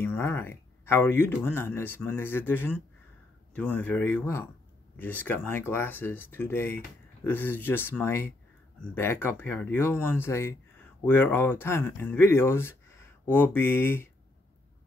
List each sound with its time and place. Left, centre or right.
0.0 s speech: centre